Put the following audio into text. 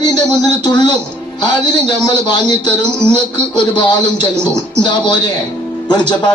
മുന്നിൽ തുള്ളും. അതിന് നമ്മൾ വാങ്ങിത്തരും നിങ്ങക്ക് ഒരു ബാളും ചെലുമ്പും. എന്താ പോരെ? വെളിച്ചപ്പാ.